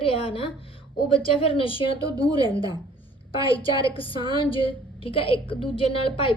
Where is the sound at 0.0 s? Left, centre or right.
Left.